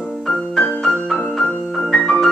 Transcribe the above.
(no speech)